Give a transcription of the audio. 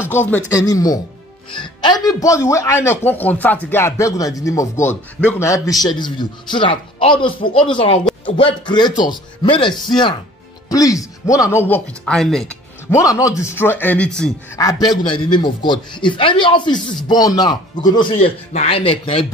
Government anymore. Anybody wey INEC wan contact again, I beg una in the name of God, make una help me share this video so that all those people, all those our web creators, may they see am. Please, make una not work with INEC. Make una not destroy anything. I beg una in the name of God. If any office is born now, we go know say yes, na INEC na.